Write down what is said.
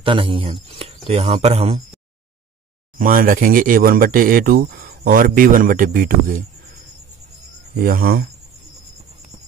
नहीं है। तो यहाँ पर हम मान रखेंगे a1 बटे a2 और b1 बटे b2 के। यहाँ।